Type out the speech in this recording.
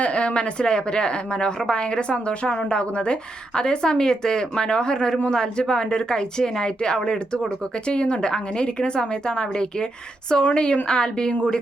മനസ്സിലായി. അപ്പോൾ മനോഹർ ഭയങ്കര സന്തോഷമാണ് ഉണ്ടാകുന്നത്. അതേ സമയത്ത് മനോഹറിന് ഒരു 3-4 പവന്റെ ഒരു കൈച്ചെയിനായിട്ട് അവൾ എടുത്തു കൊടുക്കുകയൊക്കെ ചെയ്യുന്നുണ്ട്. അങ്ങനെ ഇരിക്കുന്ന സമയത്താണ് അവിടേക്ക് സോണിയും ആൽബിയും കൂടി